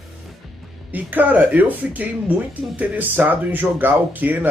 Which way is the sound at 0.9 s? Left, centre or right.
Right.